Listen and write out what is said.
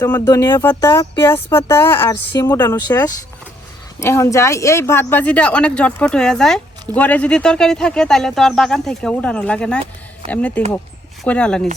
তোমার ধনিয়া পাতা, পেঁয়াজ পাতা আর শিম উঠানো শেষ। এখন যাই, এই ভাত ভাজিটা অনেক ঝটপট হয়ে যায়। ঘরে যদি তরকারি থাকে তাহলে তো আর বাগান থেকে উঠানো লাগে না, এমনিতেই হোক করে আলানি।